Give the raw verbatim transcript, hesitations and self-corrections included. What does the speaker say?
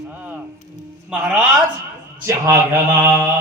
महाराज, चहा घ्या ना.